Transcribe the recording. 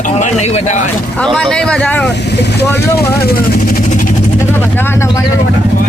અમાર નહીં બતાવવાનું. અમાર નહીં વધારો ચોલ્લો બધાના અમારે.